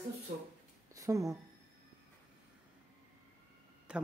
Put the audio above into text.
Su. Su mu?